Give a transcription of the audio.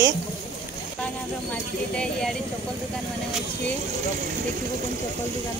ଗାଁର ମାର୍କେଟ, ଇଆଡ଼େ ଚପଲ ଦୁକାନ ମାନେ ଅଛି। ଦେଖିବ କୋନ୍ ଚପଲ ଦୁକାନ।